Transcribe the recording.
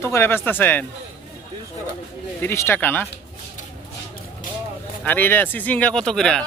কত করে বেচতেছেন? 30 টাকা না? আর এটা চিচিঙ্গা কত করে?